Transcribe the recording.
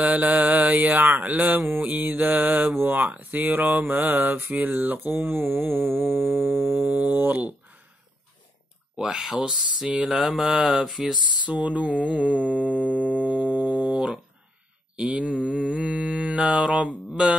أفلا يعلم إذا بعثر ما في القبور وحصل ما في الصدور. إن ربهم.